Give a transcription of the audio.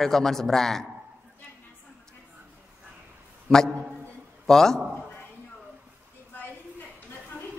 ឬក៏មិនសម្រាក ម៉េចបើ?